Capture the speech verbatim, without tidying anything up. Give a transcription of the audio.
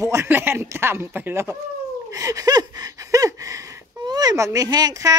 ปัวแล่นต่ำไปเลย โอ้ยบักนี่แห้งคัก